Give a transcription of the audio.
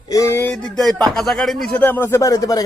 এই দিক দিয়ে এই পাকা জায়গাটির নিচে দিয়ে মনে হচ্ছে বাইরে হতে পারে।